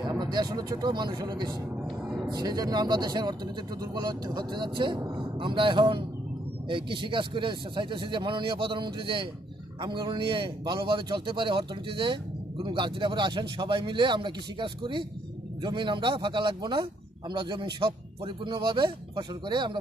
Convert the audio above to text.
আমরা দেশ হলো ছোট, মানুষ হলো বেশি, সেই জন্য আমরা দেশের অর্থনীতি একটু দুর্বল হতে যাচ্ছে। আমরা এখন এই কৃষিকাজ করে চাইতেছি যে মাননীয় প্রধানমন্ত্রী যে আমগুলো নিয়ে ভালোভাবে চলতে পারে, অর্থনীতিতে কোনো ঘাটতি না পড়ে। আসেন সবাই মিলে আমরা কৃষিকাজ করি, জমিন আমরা ফাঁকা লাগবো না, আমরা জমিন সব পরিপূর্ণভাবে ফসল করে আমরা।